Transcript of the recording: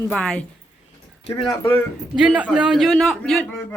วาย Give me that blue. You know, no, you know, Give me that blue.